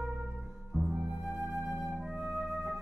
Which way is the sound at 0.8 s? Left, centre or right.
Centre.